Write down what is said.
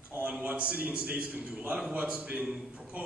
On what city and states can do. A lot of what's been proposed.